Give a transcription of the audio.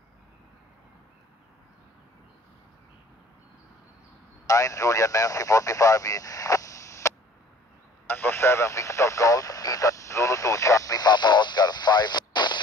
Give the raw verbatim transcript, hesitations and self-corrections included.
nine Julia Nancy forty-five Tango seven Victor Golf Italy Zulu two Charlie Papa Oscar five.